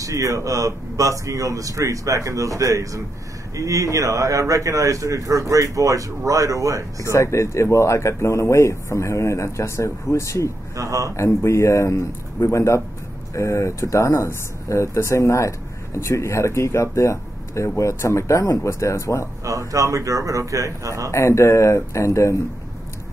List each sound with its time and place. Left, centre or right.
0.0 s speech: right
7.0 s speech: left
10.8 s speech: right
11.1 s speech: left
19.7 s speech: right
21.1 s speech: left